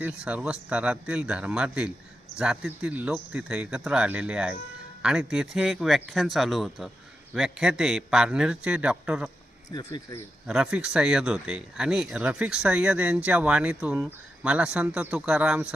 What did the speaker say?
सर्व स्तरातील, धर्मातील, जातीतील लोक तिथे एकत्र आलेले आहे आणि तेथे एक व्याख्यान चालू होतं. व्याख्याते पारनेरचे डॉक्टर रफिक सय्यद होते आणि रफिक सय्यद यांच्या वाणीतून मला संत तुकाराम.